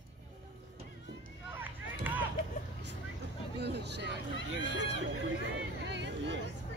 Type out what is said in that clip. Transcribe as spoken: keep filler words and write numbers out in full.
Shame. Yeah, he is.